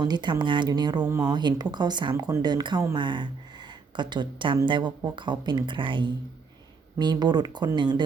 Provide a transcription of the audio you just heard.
คนที่ทำงานอยู่ในโรงหมอเห็นพวกเขาสามคนเดินเข้ามา ก็จดจำได้ว่าพวกเขาเป็นใคร มีบุรุษคนหนึ่ง